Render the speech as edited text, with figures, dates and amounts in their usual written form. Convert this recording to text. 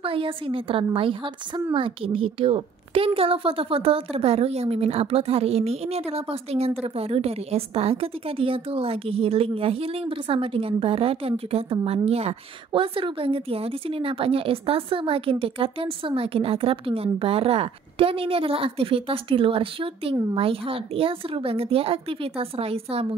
Supaya sinetron My Heart semakin hidup. Dan kalau foto-foto terbaru yang Mimin upload hari ini adalah postingan terbaru dari Esta ketika dia tuh lagi healing ya, healing bersama dengan Bara dan juga temannya. Wah, seru banget ya, di sini nampaknya Esta semakin dekat dan semakin akrab dengan Bara. Dan ini adalah aktivitas di luar syuting My Heart. Ya, seru banget ya aktivitas Raisa.